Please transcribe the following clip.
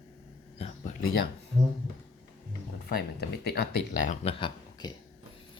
เปิดหรือยัง ไฟมันจะไม่ติดอ่ะติดแล้วนะครับ โอเค